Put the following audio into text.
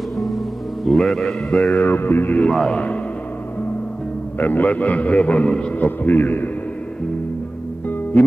Let there be light, and let the heavens appear. He